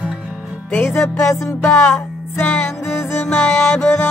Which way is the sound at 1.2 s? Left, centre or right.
Left.